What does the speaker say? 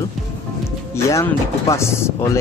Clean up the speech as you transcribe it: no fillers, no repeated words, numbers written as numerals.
yang dikupas oleh.